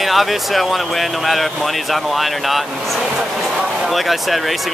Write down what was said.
Obviously, I want to win no matter if money's on the line or not. And like I said, racing